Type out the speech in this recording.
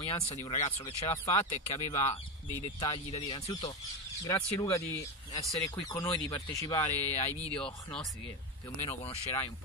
Di un ragazzo che ce l'ha fatta e che aveva dei dettagli da dire. Innanzitutto grazie Luca di essere qui con noi, di partecipare ai video nostri che più o meno conoscerai un po'.